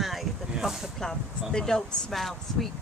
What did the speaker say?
The proper plants, they don't smell. Sweet.